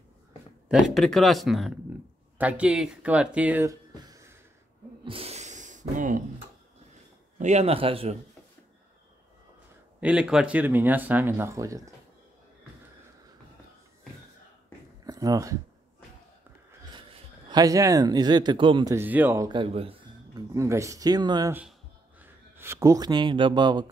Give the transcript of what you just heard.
Даже прекрасно. Таких квартир, ну, я нахожу. Или квартиры меня сами находят. Ох. Хозяин из этой комнаты сделал как бы гостиную с кухней добавок.